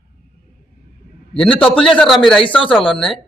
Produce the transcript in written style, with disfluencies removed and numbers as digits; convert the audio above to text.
ఎన్ని తప్పులు చేశారా మీరు 5 సంవత్సరాల్లోనే?